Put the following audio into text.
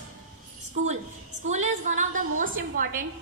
School. School is one of the most important.